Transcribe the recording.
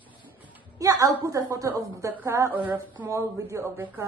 Yeah, I'll put a photo of the car or a small video of the car.